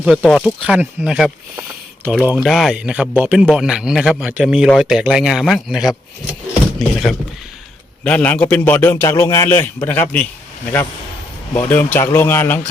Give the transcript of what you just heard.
เผื่อต่อทุกคันนะครับ ต่อรองได้นะครับเบาะเป็นเบาะหนังนะครับ อาจจะมีรอยแตกลายงามั่งนะครับ นี่นะครับ ด้านหลังก็เป็นเบาะเดิมจากโรงงานเลยนะครับนี่นะครับ เบาะเดิมจากโรงงานหลัง